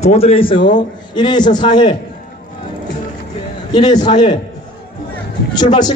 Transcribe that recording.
보드레이스 1회에서 4회, 1회 4회 출발.